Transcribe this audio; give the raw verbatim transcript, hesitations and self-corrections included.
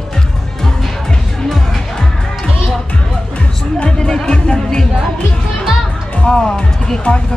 Ay, dili kita din. Oh, sige, call ko.